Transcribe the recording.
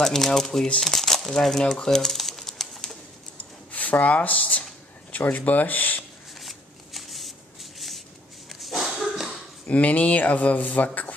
Let me know, please, because I have no clue. Frost, George Bush. Mini of a